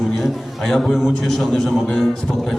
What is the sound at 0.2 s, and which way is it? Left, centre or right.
A man's voice, centre.